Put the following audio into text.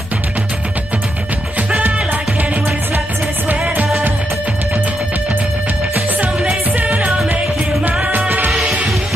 But I like candy when it's wrapped in a sweater. Someday soon I'll make you mine.